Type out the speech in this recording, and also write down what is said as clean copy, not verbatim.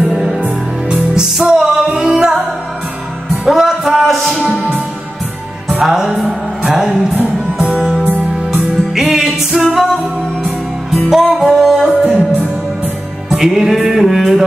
そんな私に会いたいといつも思っている。